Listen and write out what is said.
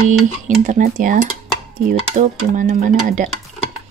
internet ya, di YouTube, di mana-mana ada.